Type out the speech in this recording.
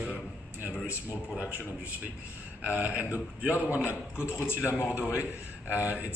A very small production, obviously. And the other one, like Côte Rôtie La Mordorée, it's